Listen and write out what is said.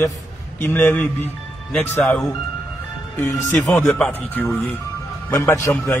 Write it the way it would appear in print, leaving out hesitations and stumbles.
Himmler Rébu, nèg sa yo, se vandè patri ke yo ye. Mwen m pa t janm pran.